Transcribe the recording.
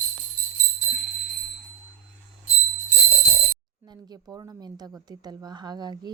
ನನಗೆ ಪೌರ್ಣಮಿ ಅಂತ ಗೊತ್ತಿತ್ತಲ್ವ, ಹಾಗಾಗಿ.